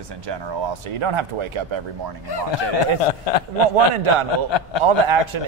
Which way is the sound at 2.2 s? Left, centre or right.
Left.